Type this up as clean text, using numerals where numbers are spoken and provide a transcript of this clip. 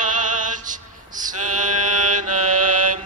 Synem.